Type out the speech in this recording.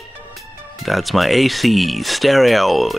That's my AC stereo.